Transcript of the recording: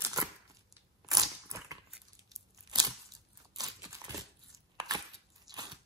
(no speech)